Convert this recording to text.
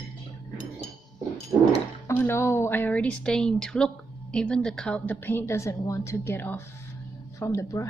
Oh no, I already stained. Look, even the paint doesn't want to get off from the brush.